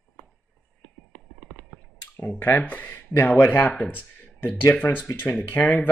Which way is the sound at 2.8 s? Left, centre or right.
Left.